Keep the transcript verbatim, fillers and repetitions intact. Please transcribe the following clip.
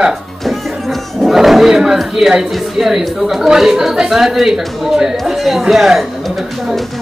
Молодые мозги ай ти-сферы и столько криков. Посмотри, как получается. Идеально. Ну так что?